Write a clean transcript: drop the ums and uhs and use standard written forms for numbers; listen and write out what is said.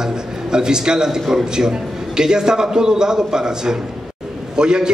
al fiscal anticorrupción, que ya estaba todo dado para hacerlo. Hoy aquí.